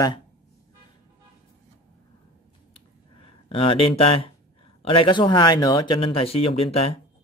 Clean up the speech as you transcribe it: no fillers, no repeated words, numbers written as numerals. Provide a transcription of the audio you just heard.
Delta. Ở đây có số 2 nữa cho nên thầy sử dụng delta.